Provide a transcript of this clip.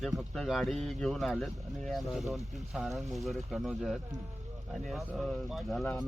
ते फक्त गाडी घेऊन आलेत आणि आमचे दोन तीन सारंग वगैरे कनोजे आहेत आणि असं झाला.